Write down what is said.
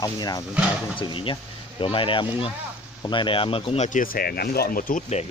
Ong như nào chúng ta cũng xử lý nhé. Thì hôm nay em cũng chia sẻ ngắn gọn một chút để.